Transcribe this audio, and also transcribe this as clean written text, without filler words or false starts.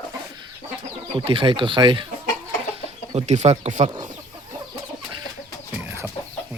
คนตี้ไข่ก็ไข่ คนตี้ฟักก็ฟัก เนี่ยครับ